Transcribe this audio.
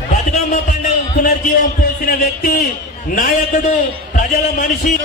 బతుకమ్మ పండుగ పునర్జీవం పోసిన వ్యక్తి, నాయకుడు, ప్రజల మనిషి.